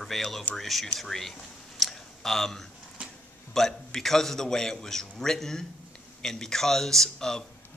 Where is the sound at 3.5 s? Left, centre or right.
Centre.